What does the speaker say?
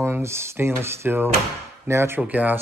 Stainless steel, natural gas.